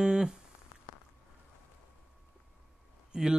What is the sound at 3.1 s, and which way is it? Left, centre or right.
Speech, centre.